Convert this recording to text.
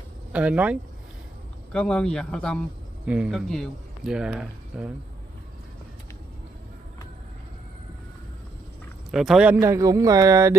Nói. Cảm ơn nhà hảo tâm rất nhiều. Dạ. Rồi thôi anh cũng đi.